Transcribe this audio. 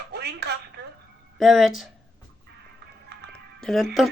Oyun kastı. Evet.